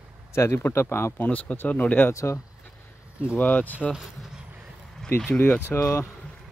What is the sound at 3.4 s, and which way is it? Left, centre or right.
Speech, left.